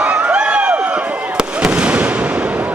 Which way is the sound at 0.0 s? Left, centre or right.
Right.